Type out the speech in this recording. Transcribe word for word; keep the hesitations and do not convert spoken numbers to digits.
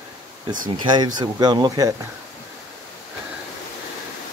There's some caves that we'll go and look at.